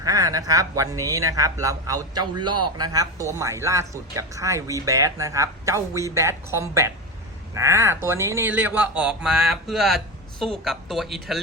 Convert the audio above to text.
5 นะครับ วันนี้นะครับเราเอาเจ้ารอกนะครับ ตัวใหม่ล่าสุดจากค่าย v b a t นะครับ เจ้า v b a t Combat นะตัวนี้นี่เรียกว่าออกมาเพื่อสู้กับตัวอิตา